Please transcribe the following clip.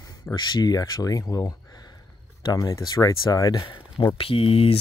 Or she actually will dominate this right side. More peas.